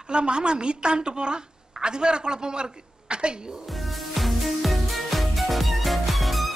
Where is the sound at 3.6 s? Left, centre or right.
Centre.